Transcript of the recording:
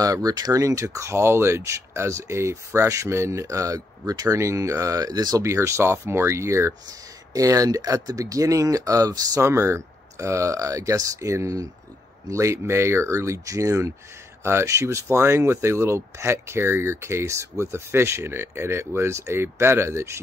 Returning to college as a freshman, this will be her sophomore year. And at the beginning of summer, I guess in late May or early June, she was flying with a little pet carrier case with a fish in it, and it was a betta that she